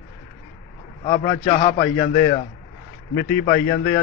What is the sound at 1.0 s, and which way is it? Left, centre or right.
A man's voice, left.